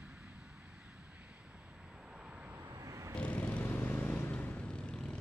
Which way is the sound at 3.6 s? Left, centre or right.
Left.